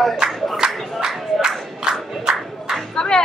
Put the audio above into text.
Come here.